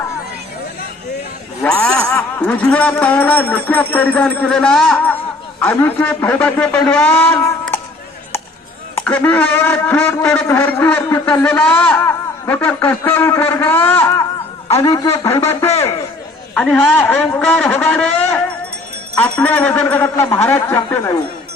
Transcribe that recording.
वा, उजव्या पायाला निक्या परिधान केलेला अनिकेत भैबाते पैलवान, कमी वयात जोड तोडत वरती वरती चाललेला मोठ्या कष्टाळू पोरगा अनिकेत भैबाते. आणि हा ओंकार होगाडे आपल्या वजन गटातला महाराज चॅम्पियन आहे.